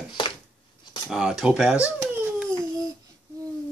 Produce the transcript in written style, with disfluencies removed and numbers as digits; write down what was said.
Topaz.